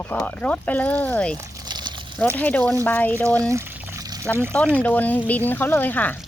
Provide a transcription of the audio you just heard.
ก็รดไปเลย รดให้โดนใบโดน ลำต้นโดนดินเขาเลยค่ะ